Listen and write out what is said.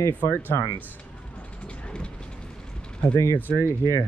Fartons. I think it's right here.